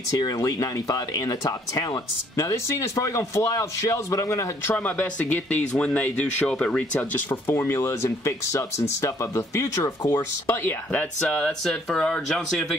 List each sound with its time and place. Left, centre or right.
0.4 s a man's voice: left
2.3 s a man's voice: left
4.7 s speech: centre
10.9 s speech: centre
11.2 s speech: centre